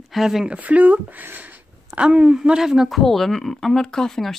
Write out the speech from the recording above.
Having a flu. I'm not having a cold. I'm not coughing or